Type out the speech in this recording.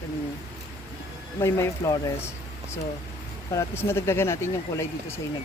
Maymay Flores. So, para at least madagdagan natin yung kulay dito sa.